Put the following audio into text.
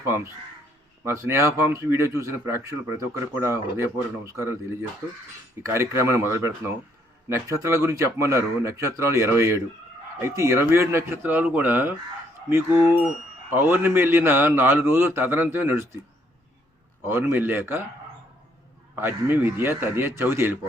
Forms. మా స్నేహ forms video చూసిన ప్రేక్షకులు ప్రతి ఒక్కరికి కూడా హృదయపూర్వక నమస్కారాలు తెలియజేస్తూ ఈ కార్యక్రమాన్ని మొదలు పెడుతున్నాం. నక్షత్రాల గురించి చెప్పమన్నారు. నక్షత్రాలు 27. అయితే 27 నక్షత్రాలు కూడా మీకు పౌర్ణమి వెళ్ళిన 4 రోజులు తదనంతమే నడుస్తాయి. పౌర్ణమి వెళ్ళాక పాడ్యమి, విద్య, తదియ, చవితి వెళ్ళిపోతుంది.